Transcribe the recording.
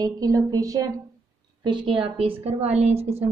1 kilo fish है, fish के आप पीस करवा लें इस किस्म।